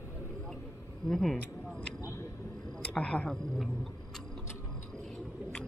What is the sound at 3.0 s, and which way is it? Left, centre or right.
Speech, left.